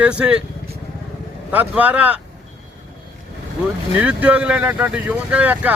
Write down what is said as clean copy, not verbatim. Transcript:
చేసి తద్వారా నిరుద్యోగులైనటువంటి యువకుల యొక్క.